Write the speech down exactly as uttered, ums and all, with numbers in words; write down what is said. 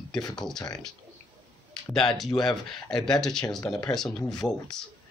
difficult times, that you have a better chance than a person who votes.